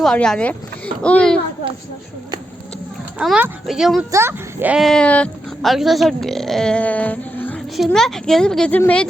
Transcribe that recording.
Var yani. Uy. Arkadaşlar şurada. Ama videomuzda arkadaşlar şimdi gezip gezinmeye.